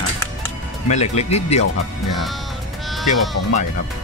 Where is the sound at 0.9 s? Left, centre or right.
Centre.